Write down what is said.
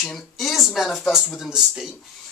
Is manifest within the state.